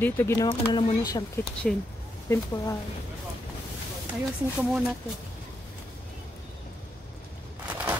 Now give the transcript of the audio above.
Dito, ginawa ko na lang muna siyang kitchen. Temporary. Ayusin ko muna to.